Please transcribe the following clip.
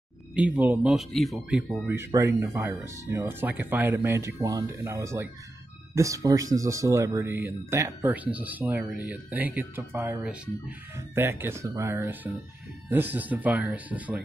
Evil, most evil people will be spreading the virus. You know, it's like if I had a magic wand and I was like, this person's a celebrity and that person's a celebrity and they get the virus and that gets the virus and this is the virus. It's like,